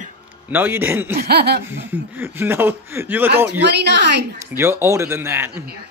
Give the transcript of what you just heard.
No, you didn't. No, you look old. 29. You're older than that.